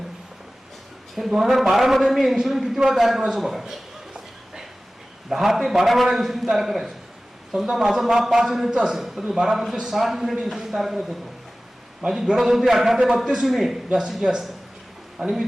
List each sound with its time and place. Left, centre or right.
1.1 s a man's voice: centre
5.3 s a man's voice: centre
12.3 s a man's voice: centre